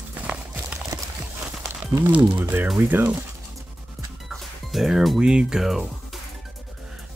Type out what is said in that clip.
Ooh, there we go. There we go.